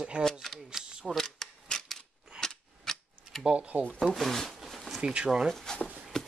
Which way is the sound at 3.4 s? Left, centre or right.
Right.